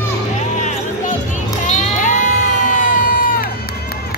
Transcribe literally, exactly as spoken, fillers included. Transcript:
Yeah, let's go defense.